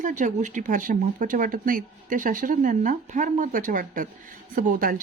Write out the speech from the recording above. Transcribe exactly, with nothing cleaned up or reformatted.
ज्या गोष्टी फारशा महत्त्वाच्या वाटत नाहीत, त्या शास्त्रज्ञांना फार महत्त्वाच्या वाटतात. सभोवतालच्या.